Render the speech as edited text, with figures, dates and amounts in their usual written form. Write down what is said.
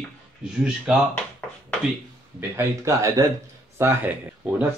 جوج k pi، بحيث k عدد صحيح. ونفس.